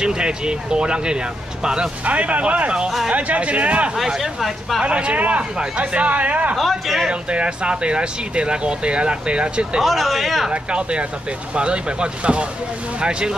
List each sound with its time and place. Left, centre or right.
0.0 s speech: right
2.0 s speech: right
4.2 s speech: centre
4.8 s speech: right
6.5 s speech: centre
7.1 s speech: right
9.8 s speech: centre
10.5 s speech: right